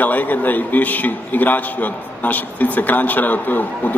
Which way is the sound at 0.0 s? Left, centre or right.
Left.